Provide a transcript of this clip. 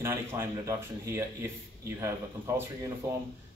You can only claim a deduction here if you have a compulsory uniform.